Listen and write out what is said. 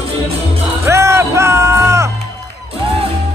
¡Epa!